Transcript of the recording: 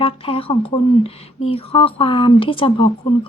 รักแท้ของคุณมีข้อความที่จะบอกคุณ